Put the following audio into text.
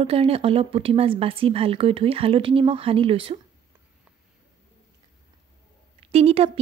কাৰণে অলপ পুঠি মাছ বাছি ভালকৈ ধুই হালধি নিমখ সানি লৈছোঁ। তিনিটা।